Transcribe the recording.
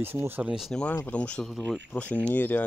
Весь мусор не снимаю, потому что тут просто нереально.